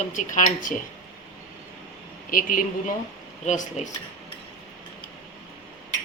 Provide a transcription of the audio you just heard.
ચમચી ખાંડ છે. એક લીંબુનો રસ લઈશું.